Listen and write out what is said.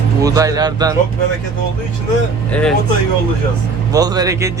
Buğdaylardan Çok bereket olduğu için de Evet. o da yollayacağız. Bol bereket.